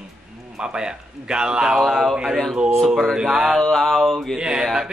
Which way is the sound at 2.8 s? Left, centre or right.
Centre.